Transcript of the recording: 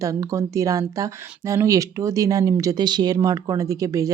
ಅಂದ್ಕೊತೀರಾ ಅಂತ ನಾನು ಎಷ್ಟೋ ದಿನ ನಿಮ್ಮ ಜೊತೆ ಶೇರ್ ಮಾಡ್ಕೊಳೋದಕ್ಕೆ ಬೇಜಾರು.